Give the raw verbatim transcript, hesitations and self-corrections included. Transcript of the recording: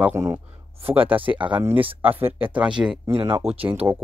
Kɔnɔ, fo ka taa se a ka ministre affaires étrangères, n ɲinɛna o cɛ in tɔgɔ kɔ.